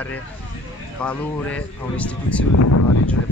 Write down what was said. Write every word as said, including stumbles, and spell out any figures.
Valore a un'istituzione come la Regione.